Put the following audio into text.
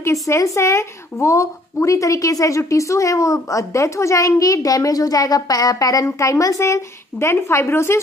के सेल्स हैं वो पूरी तरीके से जो टिश्यू है वो डेथ हो जाएंगी, डैमेज हो जाएगा parenchymal cell, then fibrosis.